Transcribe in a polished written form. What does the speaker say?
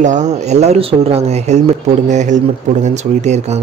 எல்லாரும் சொல்கிறாங்க ஹெல்மெட் போடுங்க ஹெல்மெட் போடுங்கன்னு சொல்லிகிட்டே இருக்காங்க.